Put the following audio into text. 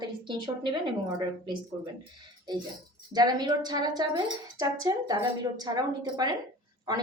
Screenshot নেবেন এবং order place করবেন। এই যে যারা মিরর ছাড়া চাচ্ছেন তারা মিরর ছাড়াও নিতে পারেন। অনেক।